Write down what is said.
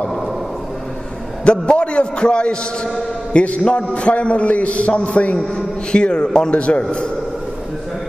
The body of Christ is not primarily something here on this earth.